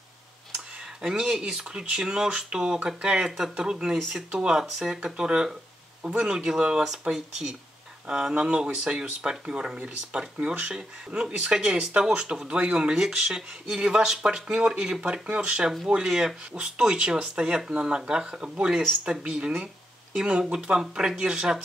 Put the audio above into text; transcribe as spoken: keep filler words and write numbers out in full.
Не исключено, что какая-то трудная ситуация, которая вынудила вас пойти на новый союз с партнером или с партнершей, ну, исходя из того, что вдвоем легче, или ваш партнер или партнерша более устойчиво стоят на ногах, более стабильны и могут вам продержаться.